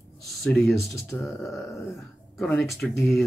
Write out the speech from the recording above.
City has just got an extra gear.